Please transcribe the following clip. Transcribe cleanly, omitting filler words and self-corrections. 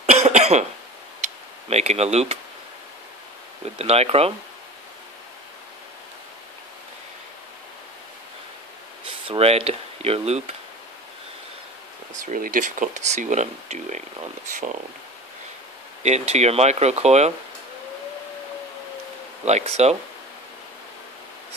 Making a loop with the nichrome. Thread your loop. It's really difficult to see what I'm doing on the phone. Into your microcoil, like so.